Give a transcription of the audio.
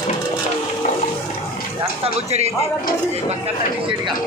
ఎంత జరిగింది ఈ పక్కంతా తీసేట్టుగా.